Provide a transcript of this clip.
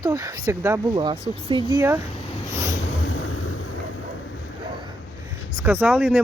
То завжди була субсидія. Сказали, не.